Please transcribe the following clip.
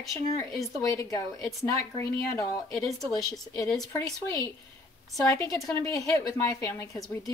Confectioner is the way to go. It's not grainy at all. It is delicious. It is pretty sweet. So I think it's going to be a hit with my family because we do